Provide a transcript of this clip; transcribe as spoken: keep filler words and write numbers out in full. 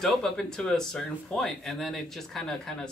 Dope up into a certain point, and then it just kind of kind of.